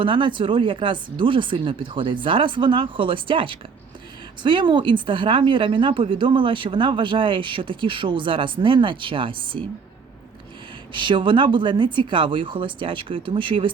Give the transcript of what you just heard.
Вона на цю роль якраз дуже сильно підходить. Зараз вона холостячка. В своєму інстаграмі Раміна повідомила, що вона вважає, що такі шоу зараз не на часі, що вона буде нецікавою холостячкою, тому що їй